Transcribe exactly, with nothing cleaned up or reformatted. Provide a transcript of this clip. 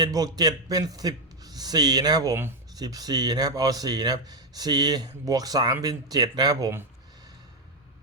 เจ็ดบวกเจ็ดเป็น สิบสี่ นะครับผม สิบสี่ นะครับ เอา สี่ นะครับ สี่บวก สาม เป็น เจ็ด นะครับผม